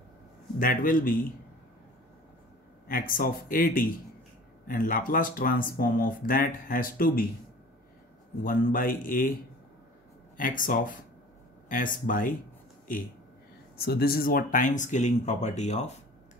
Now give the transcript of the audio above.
That will be x of at, and Laplace transform of that has to be 1 by a x of s by a. So this is what time scaling property of.